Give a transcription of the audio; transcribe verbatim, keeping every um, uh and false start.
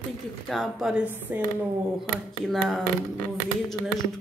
Tem que ficar aparecendo aqui na, no vídeo, né, junto.